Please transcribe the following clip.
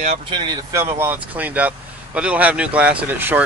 The opportunity to film it while it's cleaned up, but it'll have new glass in it shortly.